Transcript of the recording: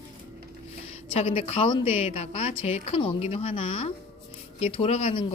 자, 근데 가운데에다가 제일 큰 원기둥 하나, 얘 돌아가는